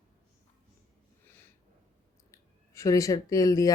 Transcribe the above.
সরিষার তেল দিয়ে।